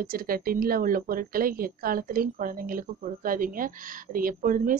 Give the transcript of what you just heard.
வச்சுருக்க டின்னில் உள்ள பொருட்களை எக்காலத்துலேயும் குழந்தைங்களுக்கு கொடுக்காதீங்க. அது எப்பொழுதுமே.